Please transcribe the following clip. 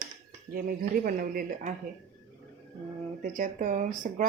जे मी घरी बनवलेलं आहे. त्याच्यात सगळा.